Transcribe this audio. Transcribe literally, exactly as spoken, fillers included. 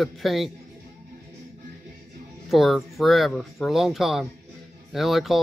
Paint for forever, for a long time. It only cost